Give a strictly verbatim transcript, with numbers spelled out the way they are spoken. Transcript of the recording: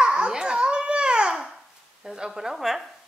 Ja. Oma. Dat is opa en oma.